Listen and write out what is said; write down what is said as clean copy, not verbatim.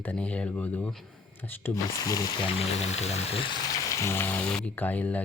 ಅಂತಲೇ ಹೇಳ್ಬೋದು. ಅಷ್ಟು ಬಿಸಿಲಿರುತ್ತೆ 12 ಗಂಟೆಗಂತೂ. ಹೋಗಿ ಕಾಯೆಲ್ಲ.